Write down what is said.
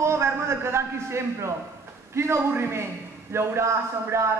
Haver-me de quedar aquí sempre. Quin avorriment! Llaurar, sembrar,